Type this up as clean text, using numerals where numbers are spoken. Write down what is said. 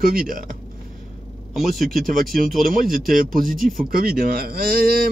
Covid. Ah, moi, ceux qui étaient vaccinés autour de moi, ils étaient positifs au Covid. Hein.